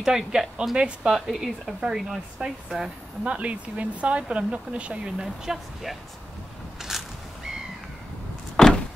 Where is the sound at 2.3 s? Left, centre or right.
Centre.